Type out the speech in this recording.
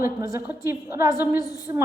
Не захотів разом із усіма.